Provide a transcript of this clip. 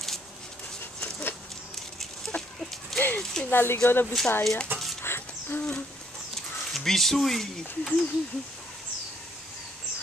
Pinaligaw na Bisaya. Bisuy!